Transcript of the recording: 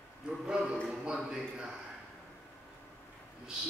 Your brother will one day die. Your